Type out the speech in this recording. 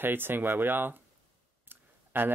Where we are, and